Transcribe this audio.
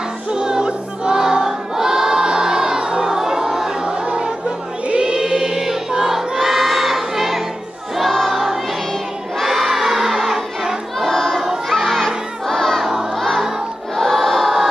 Нашу свободу і покажем, що ми браття козацького.